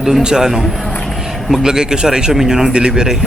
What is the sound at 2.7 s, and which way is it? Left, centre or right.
Speech, right.